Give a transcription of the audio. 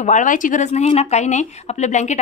वाळवायची गरज नाही ना काही नाही. आपलं ब्लँकेट.